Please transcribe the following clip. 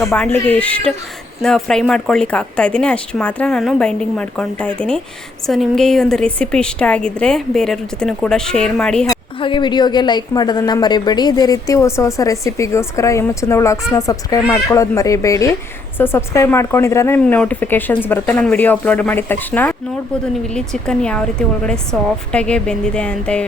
ಬಾಣಲಿಗೆ ಎಷ್ಟು ಫ್ರೈ ಮಾಡ್ಕೊಳ್ಳಿಕ್ಕೆ ಆಗ್ತಾಯಿದ್ದೀನಿ, ಅಷ್ಟು ಮಾತ್ರ ನಾನು ಬೈಂಡಿಂಗ್ ಮಾಡ್ಕೊತಾ ಇದ್ದೀನಿ. ಸೊ ನಿಮಗೆ ಈ ಒಂದು ರೆಸಿಪಿ ಇಷ್ಟ ಆಗಿದ್ದರೆ ಬೇರೆಯವ್ರ ಜೊತೆನೂ ಕೂಡ ಶೇರ್ ಮಾಡಿ. ಹಾಗೆ ವಿಡಿಯೋಗೆ ಲೈಕ್ ಮಾಡೋದನ್ನು ಮರಿಬೇಡಿ. ಇದೇ ರೀತಿ ಹೊಸ ಹೊಸ ರೆಸಿಪಿಗೋಸ್ಕರ ಹೇಮಚಂದ್ರ ವ್ಲಾಗ್ಸ್ನ ಸಬ್ಸ್ಕ್ರೈಬ್ ಮಾಡ್ಕೊಳ್ಳೋದು ಮರಿಬೇಡಿ. ಸೊ ಸಬ್ಸ್ಕ್ರೈಬ್ ಮಾಡ್ಕೊಂಡಿದ್ರೆ ಅಂದರೆ ನಿಮ್ಗೆ ನೋಟಿಫಿಕೇಷನ್ಸ್ ಬರುತ್ತೆ ನಾನು ವಿಡಿಯೋ ಅಪ್ಲೋಡ್ ಮಾಡಿದ ತಕ್ಷಣ. ನೋಡ್ಬೋದು ನೀವು ಇಲ್ಲಿ ಚಿಕನ್ ಯಾವ ರೀತಿ ಒಳಗಡೆ ಸಾಫ್ಟಾಗೆ ಬೆಂದಿದೆ ಅಂತ ಹೇಳಿ.